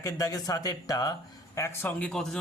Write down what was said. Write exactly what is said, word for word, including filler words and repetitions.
একের দাগের সাতেরটা একসঙ্গে কতজন?